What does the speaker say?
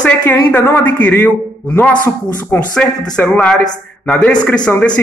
Você que ainda não adquiriu o nosso curso Conserto de Celulares, na descrição desse